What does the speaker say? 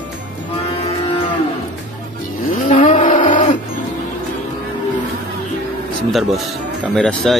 Sebentar bos, kamera saya.